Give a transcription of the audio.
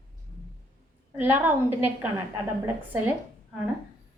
നല്ല റൗണ്ട് നെക്കാണ് കേട്ടോ. XXL ആണ്.